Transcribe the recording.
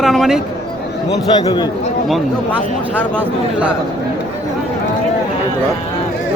আনুমানিক মন সাহেব হবে। মন 5 মণ, 5.5 মণ।